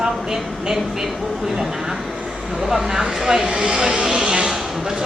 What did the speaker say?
อบเล่นเล่นเฟซบุ๊กคุยกับน้ำหนูก็บอกน้ำช่วยคุยช่วยพี่ไงหนูก็ช่วย